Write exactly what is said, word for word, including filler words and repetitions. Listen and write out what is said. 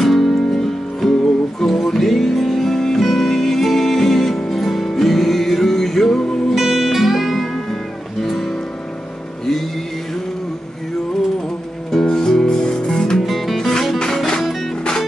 ここにいるよ、いるよ。